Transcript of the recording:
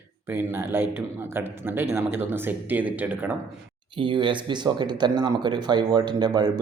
പിന്നെ ലൈറ്റും കത്തുന്നുണ്ട്. ഇനി നമുക്കിതൊന്ന് സെറ്റ് ചെയ്തിട്ടെടുക്കണം. ഈ USB സോക്കറ്റിൽ തന്നെ നമുക്കൊരു 5 വോൾട്ടിന്റെ ബൾബ്.